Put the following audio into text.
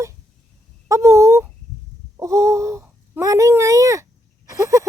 ป้าบู โอ้โห มาได้ไงอะ